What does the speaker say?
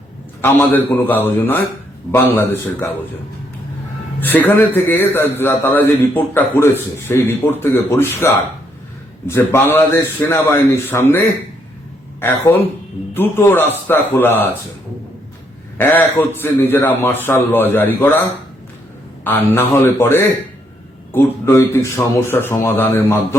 আমাদের কোনো কাগজে নয়, বাংলাদেশের কাগজে। সেখানে থেকে তারা যে রিপোর্টটা করেছে, সেই রিপোর্ট থেকে পরিষ্কার যে বাংলাদেশ সেনাবাহিনীর সামনে এখন দুটো রাস্তা খোলা আছে। এক হচ্ছে নিজেরা মার্শাল ল জারি করা, আর না হলে পরে কূটনৈতিক সমস্যা সমাধানের মাধ্যমে।